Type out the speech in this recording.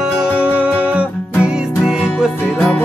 Místico es el amor.